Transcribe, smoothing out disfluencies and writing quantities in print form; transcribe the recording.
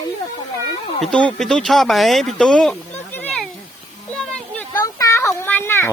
พี่ตู้พี่ตู้ชอบไหมพี่ตู้ เมื่อกี้เห็นเลือดมันอยู่ตรงตาของมันน่ะ